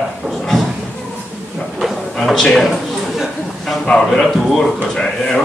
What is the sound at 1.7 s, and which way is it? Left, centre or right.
Drawer open or close, centre.